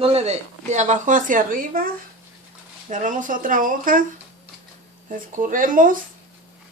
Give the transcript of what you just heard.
De abajo hacia arriba, agarramos otra hoja, escurremos.